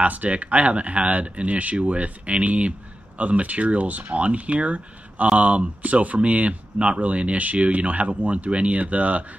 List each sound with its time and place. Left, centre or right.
0.0 s speech: right